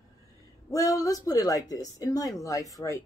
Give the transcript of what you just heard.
Well, let's put it like this. In my life right